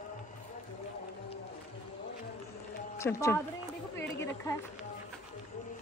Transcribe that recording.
चल चल। बाप रे, देखो पेड़ गिर रखा है।